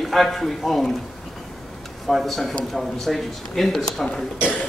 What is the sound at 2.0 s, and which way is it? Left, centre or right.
A man's voice, centre.